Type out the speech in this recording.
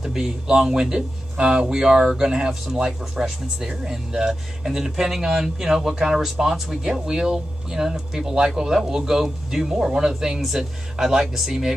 To be long-winded, we are going to have some light refreshments there, and then depending on what kind of response we get, we'll, if people like what that, we'll go do more. One of the things that I'd like to see maybe.